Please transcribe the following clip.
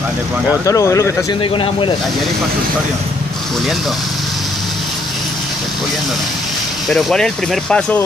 Odontólogo, ¿qué es lo que está haciendo ahí con esas muelas? Taller y consultorio, puliendo. Estoy puliéndolo. Pero ¿cuál es el primer paso?